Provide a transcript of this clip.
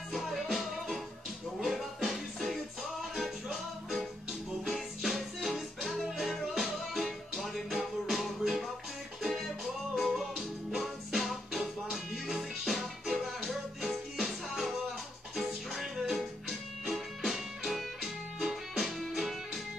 Don't worry about that, you sing it's all natural. Police chasing this bolero, running down the road with my big barrel. One stop was my music shop where I heard this guitar screaming.